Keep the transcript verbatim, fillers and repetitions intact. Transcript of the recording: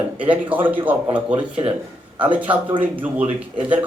এটা কি কখনো কি কল্পনা করেছিলেন? আমি ছাত্রলীগ, যুবলীগ এদের।